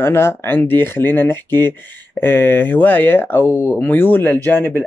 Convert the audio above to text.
أنا عندي خلينا نحكي هواية أو ميول للجانب.